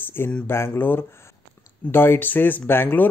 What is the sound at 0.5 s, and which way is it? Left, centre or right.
Speech, left.